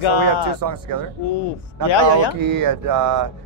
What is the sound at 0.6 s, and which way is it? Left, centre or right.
Speech, right.